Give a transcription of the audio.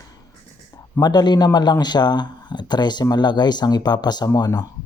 Madali naman lang siya, 13 man lang guys ang ipapasa mo, ano.